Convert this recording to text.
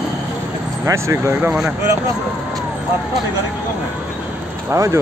Nice week lo ekdom mane. Lama jo.